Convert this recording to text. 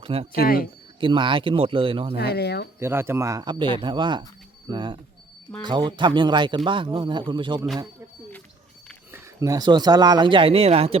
นะกิน ใช่ กินหมากินหมดเลยเนาะนะฮะ ใช่แล้ว เดี๋ยวเราจะมาอัปเดตนะว่านะฮะ ไม้ เขาทำอย่างไรกันบ้างเนาะนะฮะคุณผู้ชมนะฮะ นะส่วนศาลาหลังใหญ่นี่นะจะ